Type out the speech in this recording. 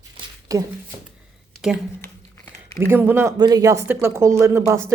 Gel. Gel. Bir gün buna böyle yastıkla kollarını bastır.